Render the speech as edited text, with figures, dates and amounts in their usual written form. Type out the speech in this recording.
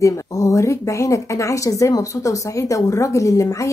وهوريك بعينك أنا عايشه إزاي مبسوطة وسعيدة، والراجل اللي معايا.